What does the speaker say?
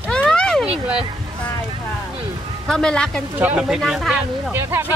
นี่เลย ใช่ค่ะ ถ้าไม่รักกันจริงคงไม่นั่งท่านี้หรอก เดี๋ยวถ้า